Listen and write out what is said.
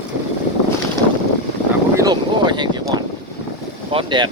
ถ้าบ่มีลม โอ้ย แฮงสิฮ้อน ตอนแดด